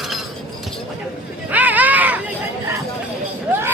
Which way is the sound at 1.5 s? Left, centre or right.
Centre.